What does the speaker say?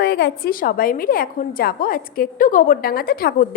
হয়ে গেছি সবাই মিলে, এখন যাব আজকে একটু গোবরডাঙ্গাতে ঠাকুর।